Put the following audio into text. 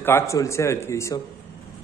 কাজ চলছে আর কি এইসব।